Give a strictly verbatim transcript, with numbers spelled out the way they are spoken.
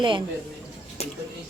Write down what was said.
Alin? Super Ace.